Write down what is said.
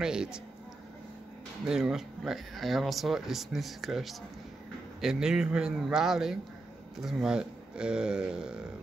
Niet. Nee jongens, maar hij was wel iets niet gecrashed. Ik neem je gewoon in de maling dat ik maar.